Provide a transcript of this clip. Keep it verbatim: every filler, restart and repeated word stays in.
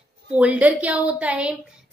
Folder क्या होता है।